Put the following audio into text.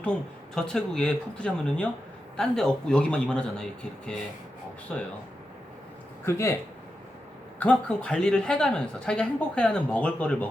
보통 저체국에 푸푸지 하면은요, 딴 데 없고 여기만 이만하잖아요. 이렇게 이렇게 없어요. 그게 그만큼 관리를 해가면서 자기가 행복해하는 먹을 거를.